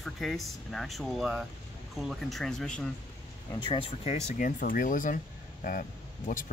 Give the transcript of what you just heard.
Case, an actual cool looking transmission and transfer case, again for realism. Looks pretty.